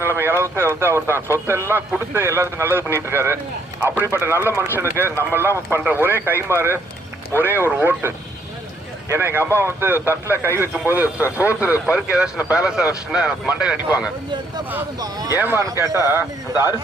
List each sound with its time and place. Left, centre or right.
0.0 s a man's voice: right
14.9 s speech: right
15.4 s a man's voice: right
15.6 s speech: right
16.0 s a man's voice: right